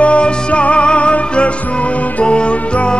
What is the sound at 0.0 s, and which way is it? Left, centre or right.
Music, left.